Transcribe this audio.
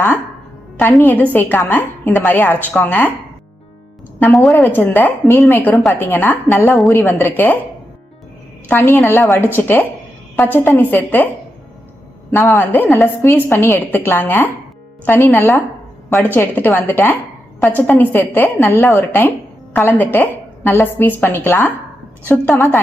தண்ணி எதுவும் சேர்க்காம இந்த மாதிரி அரைச்சிக்கோங்க. நம்ம ஊற வச்சிருந்த மீல் மேக்கரும் பார்த்தீங்கன்னா நல்லா ஊறி வந்திருக்கு. தண்ணியை நல்லா வடிச்சிட்டு பச்சை தண்ணி சேர்த்து நம்ம வந்து நல்லா ஸ்குவீஸ் பண்ணி எடுத்துக்கலாங்க. தண்ணி நல்லா வடித்து எடுத்துகிட்டு வந்துட்டேன். பச்சை தண்ணி சேர்த்து நல்லா ஒரு டைம் கலந்துட்டு நல்லா ஸ்குவீஸ் பண்ணிக்கலாம். சுத்தமாக.